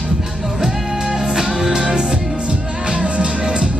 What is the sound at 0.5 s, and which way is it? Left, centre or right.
Music, centre.